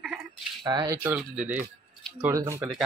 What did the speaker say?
हाँ, एक चॉकलेट दे दे, थोड़े से कम कर ले।